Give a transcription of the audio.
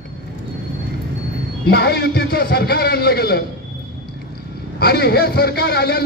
महायुतीचं सरकार आणलं गेलं आणि हे सरकार आल्यानंतर.